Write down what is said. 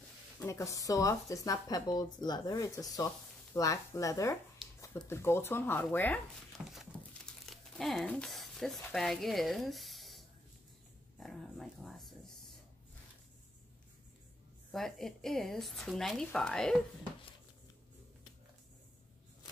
Like a soft, it's not pebbled leather, it's a soft black leather with the gold tone hardware. And this bag is, I don't have my glasses, but it is $2.95.